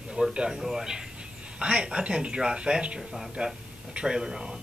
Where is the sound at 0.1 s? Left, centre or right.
Right.